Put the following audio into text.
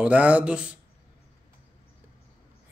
Dourados.